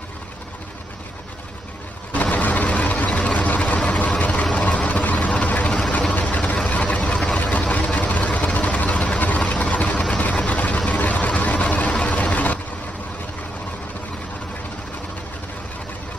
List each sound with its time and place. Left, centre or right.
2.1 s vehicle: left
10.1 s a sound: left
10.9 s vehicle: left